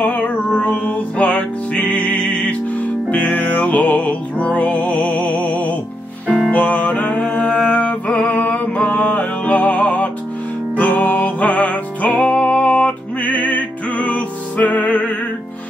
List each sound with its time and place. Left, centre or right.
0.0 s music: left